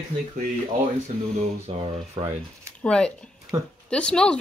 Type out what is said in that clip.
Technically, all instant noodles are fried. Right. This smells